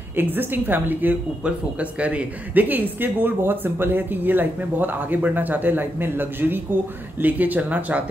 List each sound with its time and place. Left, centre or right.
0.1 s speech: right